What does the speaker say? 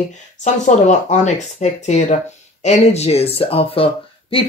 Some sort of unexpected energies of people.